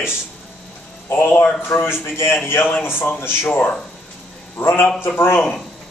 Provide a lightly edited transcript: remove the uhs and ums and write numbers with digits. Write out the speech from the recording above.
All our crews began yelling from the shore, "Run up the broom!